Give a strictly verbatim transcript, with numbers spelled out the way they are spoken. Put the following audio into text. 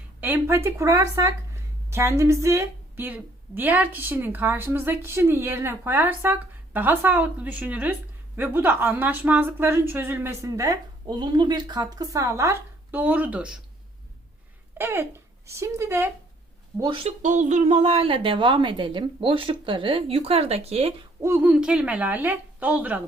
Empati kurarsak, kendimizi bir diğer kişinin, karşımızdaki kişinin yerine koyarsak daha sağlıklı düşünürüz ve bu da anlaşmazlıkların çözülmesinde olumlu bir katkı sağlar. Doğrudur. Evet, şimdi de boşluk doldurmalarla devam edelim. Boşlukları yukarıdaki uygun kelimelerle dolduralım.